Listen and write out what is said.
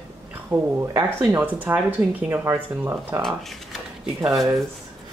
Oh, actually no, it's a tie between King of Hearts and Love Talk because